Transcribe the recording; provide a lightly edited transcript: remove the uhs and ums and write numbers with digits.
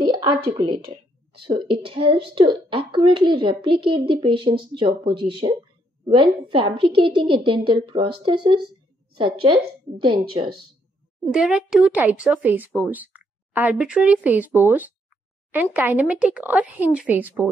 The articulator. So it helps to accurately replicate the patient's jaw position when fabricating a dental prosthesis such as dentures. There are two types of facebows: arbitrary facebows and kinematic or hinge facebows.